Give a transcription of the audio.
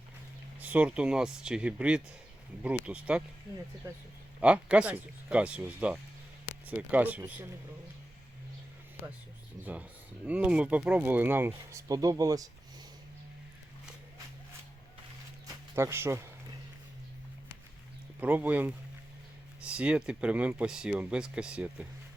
Сорт у нас чи гібрид Брутус, так? Ні, це Касіус. А? Касіус? Касіус. Касіус, да. Це Касіус. Брутус я не брала. Касіус. Да. Ну, ми попробували, нам сподобалось. Так що пробуємо сіяти прямим посівом, без касети.